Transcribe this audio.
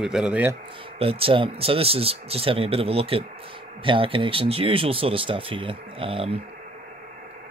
Bit better there. But so this is just having a bit of a look at power connections, usual sort of stuff here.